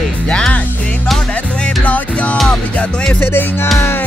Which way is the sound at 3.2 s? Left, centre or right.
Left.